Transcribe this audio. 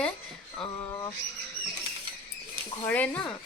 ঘরে না।